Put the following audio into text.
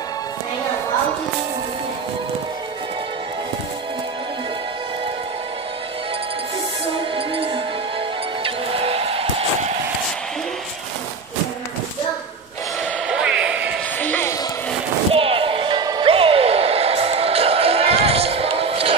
I know, why would you even do that? Why would you even play this? This is so easy. See? You don't have to jump. 3, 2, 1, go!